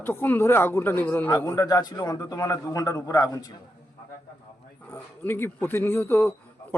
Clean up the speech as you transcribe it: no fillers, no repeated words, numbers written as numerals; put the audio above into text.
তখন ধরে আগুনটা নিবারণ? আগুনটা যা ছিল অন্তত মানে 2 ঘন্টার উপরে আগুন ছিল। উনি কি প্রতিনিয়ত?